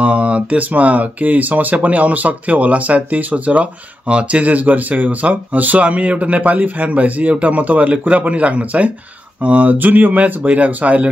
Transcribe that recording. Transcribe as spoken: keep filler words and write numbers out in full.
त्यसमा केही समस्या पनि आउन सक्थ्यो होला सायद, त्यही सोचेर चेन्जेस गरिसकेको छ। सो हामी एउटा नेपाली फ्यान भएपछि एउटा म तपाईँहरूले कुरा पनि राख्न चाहेँ, जुन यो म्याच भइरहेको छ आयरल्यान्ड।